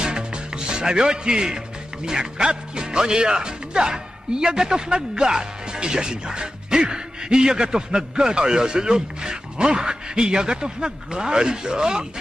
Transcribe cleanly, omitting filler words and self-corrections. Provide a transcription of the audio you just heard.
Зовете меня гадким? Но не я. Да, я готов на гадость. И я, сеньор. Эх, я готов на гадость. А я, сеньор. Ох, я готов на гадость. А я?